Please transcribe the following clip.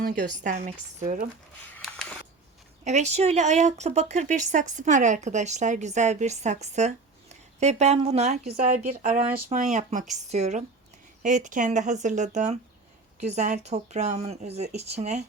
Göstermek istiyorum. Evet, şöyle ayaklı bakır bir saksı var arkadaşlar. Güzel bir saksı. Ve ben buna güzel bir aranjman yapmak istiyorum. Evet, kendi hazırladığım güzel toprağımın içine.